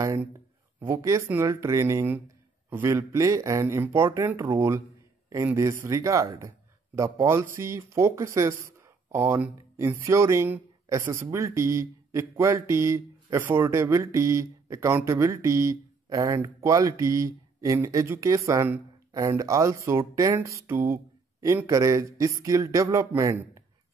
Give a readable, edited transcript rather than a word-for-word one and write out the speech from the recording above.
And vocational training will play an important role in this regard. The policy focuses on ensuring accessibility, equality, affordability, accountability, and quality in education and also tends to encourage skill development.